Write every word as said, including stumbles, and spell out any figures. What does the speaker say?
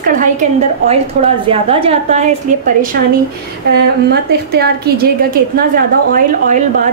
कढ़ाई के अंदर ऑयल थोड़ा ज़्यादा जाता है, इसलिए परेशानी मत इख्तियार कीजिएगा कि इतना ज़्यादा ऑयल ऑयल बाद।